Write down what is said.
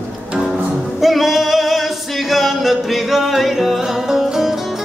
Uma cigana trigueira.